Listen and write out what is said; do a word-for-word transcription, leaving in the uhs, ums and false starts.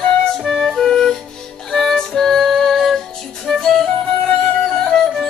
I try, I try. You put the over in love.